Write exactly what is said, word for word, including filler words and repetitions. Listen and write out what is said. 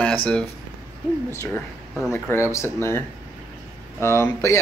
Massive Mister Hermit Crab sitting there. Um, but yeah.